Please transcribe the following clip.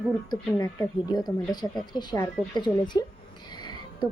গুরুত্বপূর্ণ একটা ভিডিও তোমাদের সাথে আজকে শেয়ার করতে চলেছি। তো।